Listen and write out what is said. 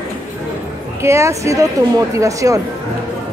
¿Qué ha sido tu motivación?